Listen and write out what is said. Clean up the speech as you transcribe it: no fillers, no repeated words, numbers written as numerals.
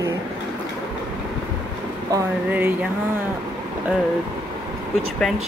और यहाँ कुछ पेंट।